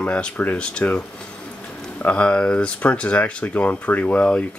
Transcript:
Mass produced too. This print is actually going pretty well. You